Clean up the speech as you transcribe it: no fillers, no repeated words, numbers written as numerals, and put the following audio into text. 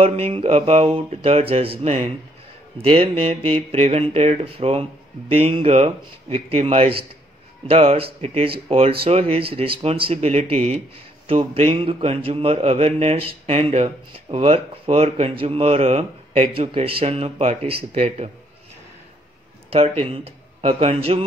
Informing about the judgment, they may be prevented from being victimized. Thus, it is also his responsibility to bring consumer awareness and work for consumer education participate. 13th, a consumer